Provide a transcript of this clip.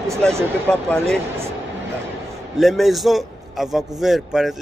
Pour cela, je ne peux pas parler. Les maisons à Vancouver,